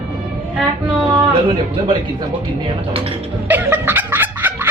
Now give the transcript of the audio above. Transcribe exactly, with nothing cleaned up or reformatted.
ฮักน้อง แล้วรุ่นเดี๋ยวกูเริ่มบริกินซ้ำก็กินแม่มาจอด